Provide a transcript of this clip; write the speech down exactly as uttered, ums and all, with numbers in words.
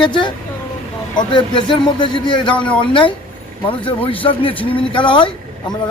গেছে। অতএব দেশের মধ্যে যদি এই ধরনের অন্যায়, মানুষের ভবিষ্যৎ নিয়ে ছিনিমিনি খেলা হয়, আমরা।